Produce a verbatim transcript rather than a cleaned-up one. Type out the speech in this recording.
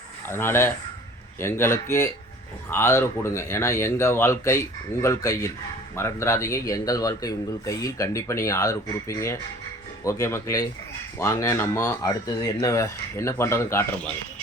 அதனால் எங்களுக்கு ஆதரவு கொடுங்க. ஏன்னா எங்கள் வாழ்க்கை உங்கள் கையில், மறந்துடாதீங்க. எங்கள் வாழ்க்கை உங்கள் கையில். கண்டிப்பாக நீங்கள் ஆதரவு கொடுப்பீங்க. ஓகே மக்களே, வாங்க நம்ம அடுத்தது என்ன என்ன பண்ணுறதுன்னு காட்டுறோம் பாருங்க.